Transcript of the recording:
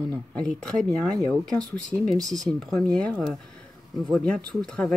Non, elle est très bien, il n'y a aucun souci, même si c'est une première, on voit bien tout le travail.